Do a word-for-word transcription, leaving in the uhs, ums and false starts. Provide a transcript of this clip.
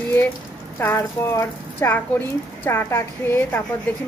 দিয়ে তারপর চা করি, চাটা খেয়ে তারপর দেখি।